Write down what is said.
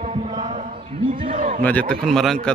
ᱱᱚᱣᱟ ᱡᱚᱛᱚ ᱠᱷᱚᱱ ᱢᱟᱨᱟᱝ᱾